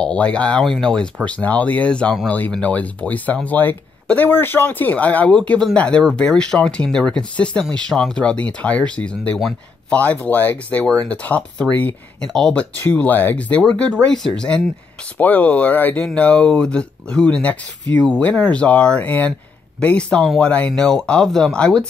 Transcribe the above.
Like, I don't even know what his personality is. I don't really even know what his voice sounds like. But they were a strong team. I will give them that. They were a very strong team. They were consistently strong throughout the entire season. They won 5 legs. They were in the top 3 in all but 2 legs. They were good racers. And spoiler alert, I do know who the next few winners are. And based on what I know of them, I would